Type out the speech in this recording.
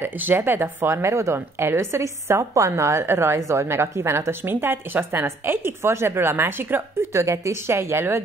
Zsebed a farmerodon? Először is szappannal rajzold meg a kívánatos mintát, és aztán az egyik farzsebről a másikra ütögetéssel jelöld.